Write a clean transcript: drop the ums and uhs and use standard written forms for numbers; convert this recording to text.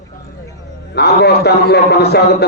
నాలుగవ స్థానంలో కొనసాగుతున్న.